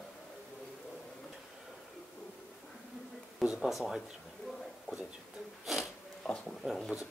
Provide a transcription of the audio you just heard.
オンブズパーソン入ってるね、午前中って。あ、そうなの。オンブズ。